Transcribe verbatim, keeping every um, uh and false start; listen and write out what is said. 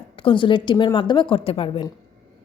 Consulate টিমের মাধ্যমে করতে পারবেন।